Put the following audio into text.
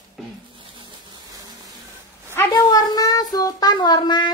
Ada warna sultan, warna